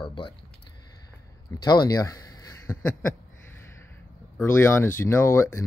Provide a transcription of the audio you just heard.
But I'm telling you, early on, as you know, in